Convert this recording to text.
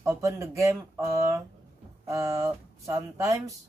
Open the game or sometimes.